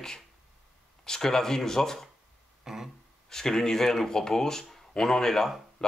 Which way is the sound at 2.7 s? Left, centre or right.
Centre.